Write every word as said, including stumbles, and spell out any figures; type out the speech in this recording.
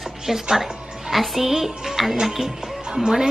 Just bought it. I see it, I like it. I'm gonna.